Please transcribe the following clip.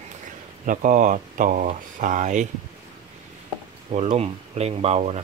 แล้วก็ต่อสาย volume เร่งเบานะ